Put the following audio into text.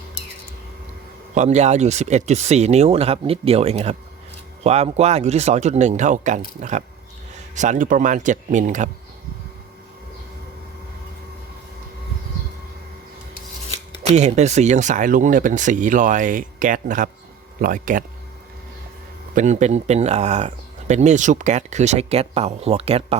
ความยาวอยู่ 11.4 นิ้วนะครับ นิดเดียวเองครับ ความกว้างอยู่ที่ 2.1 เท่ากันนะครับ สันอยู่ประมาณ 7 มิลครับ ที่เห็นเป็นสียังสายลุ้งเนี่ยเป็นสีรอยแก๊สนะครับรอยแก๊ส เป็นมีดชุบแก๊สคือใช้แก๊สเป่า หัวแก๊สเป่า